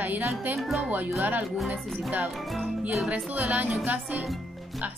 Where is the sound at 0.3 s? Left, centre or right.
Right.